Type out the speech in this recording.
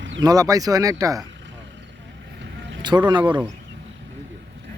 নলা পাইছো এনে একটা? ছোট না বড়?